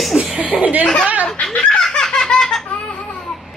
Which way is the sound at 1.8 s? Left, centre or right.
Centre.